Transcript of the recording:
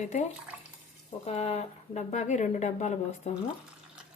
అయితే ఒక డబ్బాకి 2 డబ్బాలు పోస్తాము.